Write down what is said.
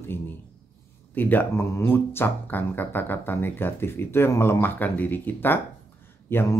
Ini. Tidak mengucapkan kata-kata negatif itu yang melemahkan diri kita, yang